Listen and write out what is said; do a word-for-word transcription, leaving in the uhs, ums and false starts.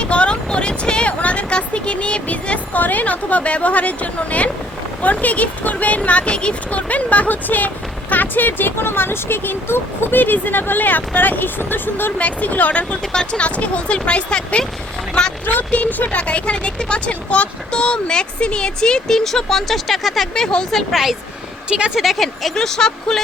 গরম পড়েছে, ওনাদের কাছ থেকে নিয়ে বিজনেস করেন অথবা ব্যবহারের জন্য নেন, বোনকে গিফট করবেন, মাকে গিফট করবেন বা হচ্ছে কাছের যে কোনো মানুষকে কিন্তু খুবই রিজনেবলে আপনারা এই সুন্দর সুন্দর ম্যাক্সিগুলো অর্ডার করতে পারছেন। আজকে হোলসেল প্রাইস থাকবে মাত্র তিনশো টাকা। এখানে দেখতে পাচ্ছেন কত ম্যাক্সি নিয়েছি, তিনশো পঞ্চাশ টাকা থাকবে হোলসেল প্রাইস। ঠিক আছে, দেখেন এগুলো সব খুলে।